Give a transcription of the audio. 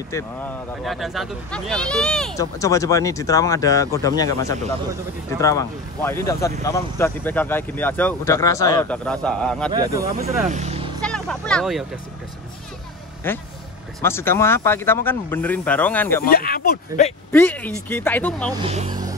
Hanya ada satu di dunia, betul. Coba coba ini di Terawang ada kodamnya nggak, Mas Ado? Di Terawang. Wah, ini enggak usah di Terawang, udah dipegang kayak gini aja udah kerasa ya? Oh, udah kerasa, hangat dia tuh. Kamu senang? Senang, Pak, pulang. Oh ya udah senang. Eh? Maksud kamu apa? Kita mau kan benerin barongan, nggak mau. Ya ampun. Bi, kita itu mau.